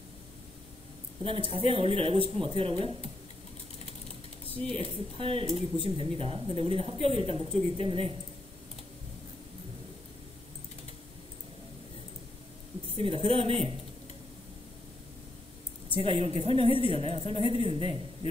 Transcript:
그 다음에 자세한 원리를 알고 싶으면 어떻게 하라고요? CX8 여기 보시면 됩니다. 근데 우리는 합격이 일단 목적이기 때문에 됐습니다. 그 다음에 제가 이렇게 설명해 드리잖아요. 설명해 드리는데.